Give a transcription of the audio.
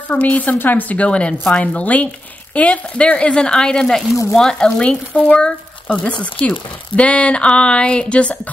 For me sometimes to go in and find the link. If there is an item that you want a link for, oh, this is cute, then I just